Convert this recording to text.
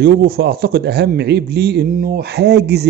عيوبه، فاعتقد اهم عيب ليه انه حاجز.